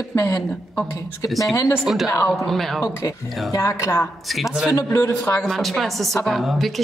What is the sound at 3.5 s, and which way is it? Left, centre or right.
Speech, left.